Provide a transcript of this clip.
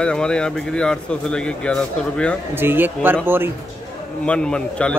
हमारे यहाँ बिक्री 800 से लेके 1100 रुपया। जी, ये पर बोरी मन 40।